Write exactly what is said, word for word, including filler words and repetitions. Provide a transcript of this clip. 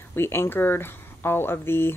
We anchored all of the